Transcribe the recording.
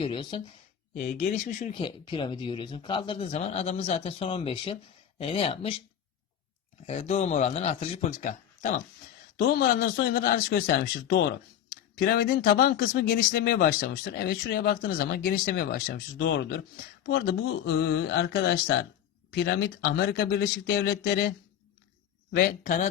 Görüyorsun? Gelişmiş ülke piramidi görüyorsun. Kaldırdığın zaman adamın zaten son 15 yıl ne yapmış? Doğum oranlarını artırıcı politika. Tamam. Doğum oranları son yıllarda artış göstermiştir. Doğru. Piramidin taban kısmı genişlemeye başlamıştır. Evet, şuraya baktığınız zaman genişlemeye başlamıştır. Doğrudur. Bu arada bu arkadaşlar piramit Amerika Birleşik Devletleri ve Kanada.